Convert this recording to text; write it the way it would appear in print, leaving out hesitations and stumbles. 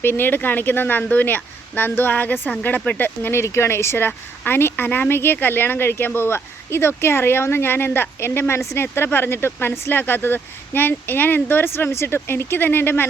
പിന്നീട് കാണിക്കുന്ന നന്ദുവിനെയാണ്. നന്ദു ആകെ സങ്കടപ്പെട്ട് ഇങ്ങനെ ഇരിക്കുവാണ്. ഈശ്വര, അനി അനാമികയെ കല്യാണം കഴിക്കാൻ പോവുക. ഇതൊക്കെ അറിയാവുന്ന ഞാൻ എന്താ എന്റെ മനസ്സിനെ എത്ര പറഞ്ഞിട്ടും മനസ്സിലാക്കാത്തത്? ഞാൻ എന്തോരം ശ്രമിച്ചിട്ടും എനിക്ക് തന്നെ എന്റെ മനസ്സിന്.